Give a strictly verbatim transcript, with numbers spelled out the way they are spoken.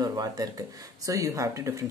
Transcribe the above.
ஒரு வார்த்தை இருக்குது. So you have to differentiate.